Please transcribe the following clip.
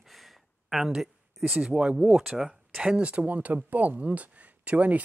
And this is why water tends to want to bond to anything.